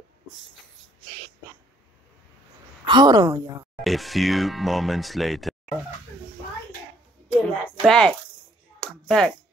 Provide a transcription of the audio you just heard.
Hold on, y'all. A few moments later. I'm back. I'm back.